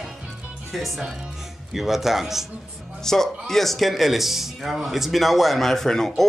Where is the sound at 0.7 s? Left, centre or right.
Centre.